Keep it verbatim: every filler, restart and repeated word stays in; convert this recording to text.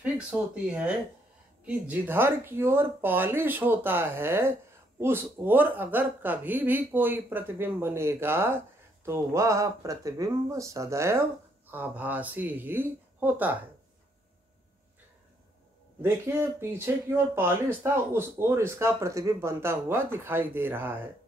Fix होती है कि जिधर की ओर पॉलिश होता है उस ओर अगर कभी भी कोई प्रतिबिंब बनेगा तो वह प्रतिबिंब सदैव आभासी ही होता है। देखिए, पीछे की ओर पॉलिश था, उस ओर इसका प्रतिबिंब बनता हुआ दिखाई दे रहा है।